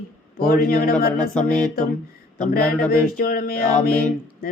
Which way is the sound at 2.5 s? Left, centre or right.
Left.